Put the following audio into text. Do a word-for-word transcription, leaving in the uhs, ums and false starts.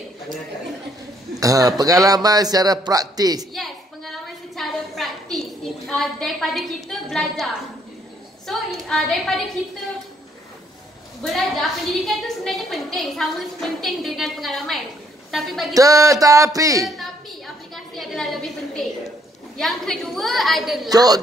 Ha, pengalaman secara praktis. Yes, pengalaman secara praktis uh, daripada kita belajar. So, uh, daripada kita belajar, pendidikan tu sebenarnya penting, sama penting dengan pengalaman. Tapi bagi Tetapi tetapi aplikasi adalah lebih penting. Yang kedua adalah Cok.